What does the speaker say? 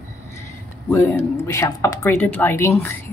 When we have upgraded lighting.